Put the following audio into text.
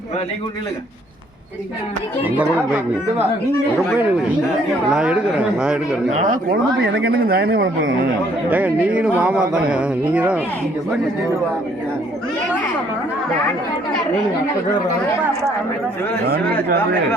நீங்க நில்லுங்க. அந்த பக்கம் போய்க்குங்க, அங்கே போய் நில்லுங்க. நான் எடுக்கிறேன், நான் எடுக்கிறேன். நான் குழந்தை எனக்கு என்னங்க, நான் என்ன பண்ண போறேன்? ஏங்க, நீங்களும் மாமா தாங்க, நீங்கள் தான். நான் வீட்டுக்காரரு.